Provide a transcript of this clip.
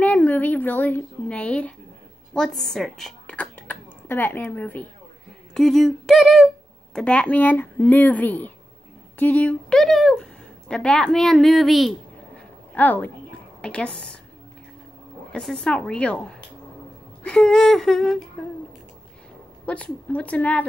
Batman movie really made? Let's search. The Batman movie. Do do do do. The Batman movie. Do do do do. The Batman movie. Oh, I guess it's not real. What's the matter?